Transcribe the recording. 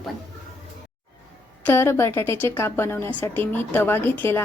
तर बटाट्याचे काप बनवण्यासाठी मी तवा घेतलेला.